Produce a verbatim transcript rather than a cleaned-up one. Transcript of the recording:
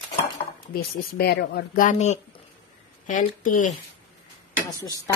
This is very organic, healthy, masustansya.